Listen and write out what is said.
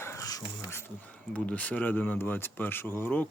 Що у нас тут буде середина 21-го року.